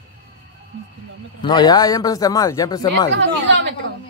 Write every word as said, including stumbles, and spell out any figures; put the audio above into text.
No, ya, ya empezaste mal, ya empezaste mal. Kilómetros.